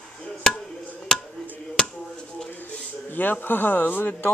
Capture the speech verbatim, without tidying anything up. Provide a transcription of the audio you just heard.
You know, it's funny because I think every video store employee thinks they're gonna Yep, look at.